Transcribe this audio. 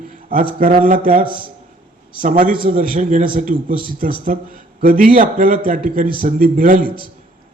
आज कराडला त्या समाधीचं दर्शन घेण्यासाठी उपस्थित असतात. कधीही आपल्याला त्या ठिकाणी संधी मिळालीच.